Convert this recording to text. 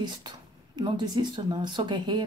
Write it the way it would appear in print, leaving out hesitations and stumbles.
Não desisto não, eu sou guerreira.